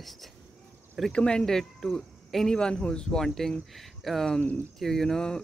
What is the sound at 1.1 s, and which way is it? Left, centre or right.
Speech, centre.